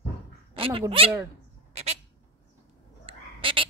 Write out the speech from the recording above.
I'm a good girl.